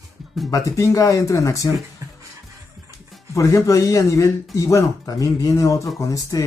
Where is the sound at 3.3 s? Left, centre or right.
Left.